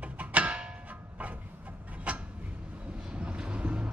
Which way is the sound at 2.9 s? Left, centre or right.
Right.